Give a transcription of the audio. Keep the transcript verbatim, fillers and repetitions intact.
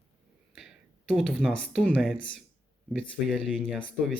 Тут в нас тунець від "Своя лінія" сто.